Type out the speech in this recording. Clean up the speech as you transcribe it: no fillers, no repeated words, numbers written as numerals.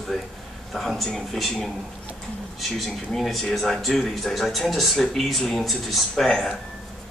The hunting and fishing and shooting community as I do these days, I tend to slip easily into despair.